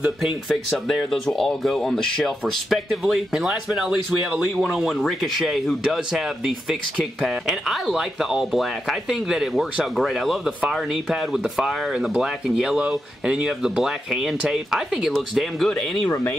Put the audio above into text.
The pink fix up there. Those will all go on the shelf respectively. And last but not least, we have Elite 101 Ricochet, who does have the fixed kick pad. And I like the all black. I think that it works out great. I love the fire knee pad with the fire and the black and yellow, and then you have the black hand tape. I think it looks damn good, and he remains